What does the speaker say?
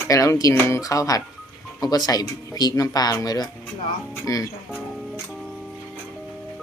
แต่แล้วกินข้าวผัดเขาก็ใส่พริกน้ำปลาลงไปด้วย เหรอ อืม ใช่